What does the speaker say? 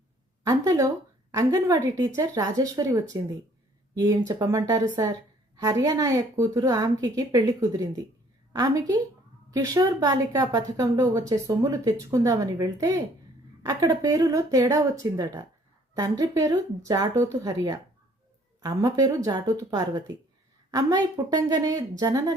అంతలో అంగన్వాడీ టీచర్ రాజేశ్వరి వచ్చింది. ఏం చెప్పమంటారు సార్, హర్యానాయక్ కూతురు ఆమ్కి పెళ్లి కుదిరింది. ఆమెకి కిషోర్ బాలిక పథకంలో వచ్చే సొమ్ములు తెచ్చుకుందామని వెళ్తే అక్కడ పేరులో తేడా వచ్చిందట. తండ్రి పేరు జాటోతు హరియా, అమ్మ పేరు జాటోతు పార్వతి. అమ్మాయి పుట్టంగానే జనన